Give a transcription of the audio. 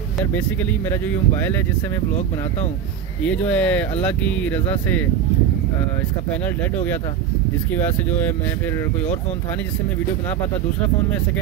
यार बेसिकली मेरा जो ये मोबाइल है जिससे मैं व्लॉग बनाता हूँ, ये जो है अल्लाह की रज़ा से इसका पैनल डेड हो गया था, जिसकी वजह से जो है मैं फिर कोई और फ़ोन था नहीं जिससे मैं वीडियो बना पाता। दूसरा फ़ोन मैं सेकेंड।